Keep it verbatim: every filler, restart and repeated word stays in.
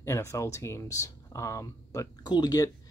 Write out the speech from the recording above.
N F L teams. Um, but cool to get.